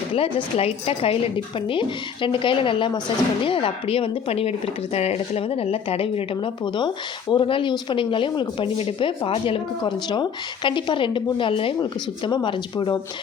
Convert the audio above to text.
இடத்துல ஜஸ்ட் லைட்டாக கையில் டிப் பண்ணி ரெண்டு கையில் நல்லா மசாஜ் பண்ணி அதை அப்படியே வந்து பனி வெடிப்பு இருக்கிற இடத்துல வந்து நல்லா தடவி விட்டுட்டோம்னா போதும். ஒரு நாள் யூஸ் பண்ணிங்கனாலே உங்களுக்கு பனி வெடிப்பு பாதி அளவுக்கு குறைஞ்சிரும். கண்டிப்பாக 2-3 நாள்லேயே உங்களுக்கு சுத்தமாக மறைஞ்சு போயிடும்.